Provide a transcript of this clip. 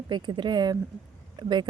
ಬೇಕಿದ್ರೆ.